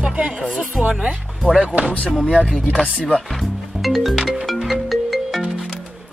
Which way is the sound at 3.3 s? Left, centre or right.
Centre.